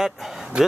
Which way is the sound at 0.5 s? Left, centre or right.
Right.